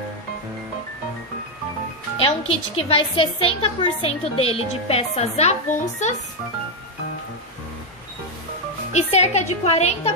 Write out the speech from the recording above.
É um kit que vai 60% dele de peças avulsas e cerca de 40%